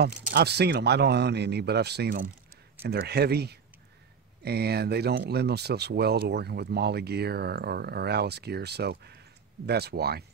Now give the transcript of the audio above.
I've seen them. I don't own any, but I've seen them, and they're heavy, and they don't lend themselves well to working with MOLLE gear or Alice gear, so that's why.